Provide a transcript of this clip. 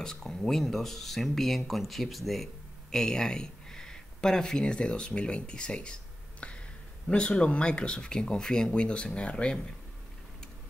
Con Windows se envíen con chips de AI para fines de 2026. No es solo Microsoft quien confía en Windows en ARM.